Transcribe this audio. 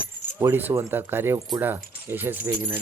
ಓಡಿಸುವಂಥ ಕಾರ್ಯವೂ ಕೂಡ ಯಶಸ್ವಿಯಾಗಿ.